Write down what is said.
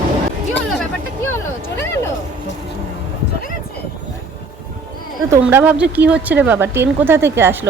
কি হলো ব্যাপারটা, কি হলো? চলে গেল, চলে গেছে। তো তোমরা ভাবছো কি হচ্ছে রে বাবা, ট্রেন কোথা থেকে আসলো?